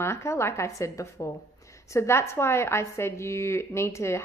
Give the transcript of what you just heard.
Marker, like I said before. So that's why I said you need to